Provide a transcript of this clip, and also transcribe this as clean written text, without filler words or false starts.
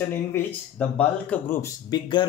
In which the bulk groups, bigger